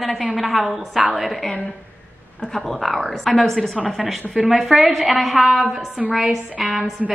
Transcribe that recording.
Then I think I'm gonna have a little salad in a couple of hours. I mostly just want to finish the food in my fridge, and I have some rice and some